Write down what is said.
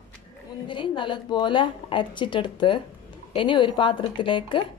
മുന്തിരി നല്ലതുപോലെ അരച്ചിട്ടെടുത്ത് ഇനി ഒരു പാത്രത്തിലേക്ക്.